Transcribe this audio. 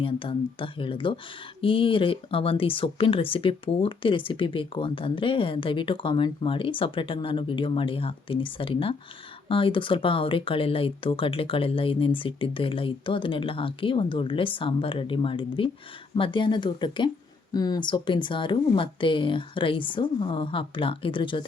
ಅಂತ ಅಂತ ಹೇಳಿದ್ಲು. ಒಂದು ಈ ಸೊಪ್ಪಿನ ರೆಸಿಪಿ ಪೂರ್ತಿ ರೆಸಿಪಿ ಬೇಕು ಅಂತಂದರೆ ದಯವಿಟ್ಟು ಕಾಮೆಂಟ್ ಮಾಡಿ, ಸಪ್ರೇಟಾಗಿ ನಾನು ವಿಡಿಯೋ ಮಾಡಿ ಹಾಕ್ತೀನಿ, ಸರಿನಾ? ಇದಕ್ಕೆ ಸ್ವಲ್ಪ ಅವರೆಕಾಳೆಲ್ಲ ಇತ್ತು, ಕಡಲೆಕಾಳೆಲ್ಲ ನೆನೆಸಿಟ್ಟಿದ್ದು ಎಲ್ಲ ಇತ್ತು, ಅದನ್ನೆಲ್ಲ ಹಾಕಿ ಒಂದು ಒಳ್ಳೆ ಸಾಂಬಾರು ರೆಡಿ ಮಾಡಿದ್ವಿ. ಮಧ್ಯಾಹ್ನದ ಊಟಕ್ಕೆ ಸೊಪ್ಪಿನ ಸಾರು ಮತ್ತು ರೈಸು, ಹಪ್ಪಳ ಇದ್ರ ಜೊತೆ.